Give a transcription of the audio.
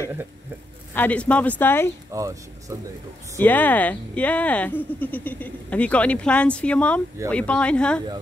And it's Mother's Day. Oh, Sunday. Sorry. Yeah, yeah. Have you got any plans for your mum? Yeah, what are you buying her? Yeah,